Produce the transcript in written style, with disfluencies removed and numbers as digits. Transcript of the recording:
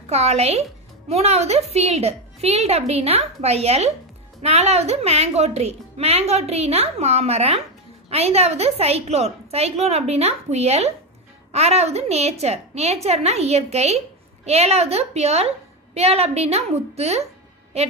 காளை. மூணாவது field, field அப்படின்னா வயல். நாலாவது mango tree, mango ட்ரீனா மாமரம். ஐந்தாவது சைக்ளோன், சைக்ளோன் அப்படின்னா புயல். ஆறாவது நேச்சர், நேச்சர்னா இயற்கை. ஏழாவது பியர்ல், பியர்ல் அப்படின்னா முத்து.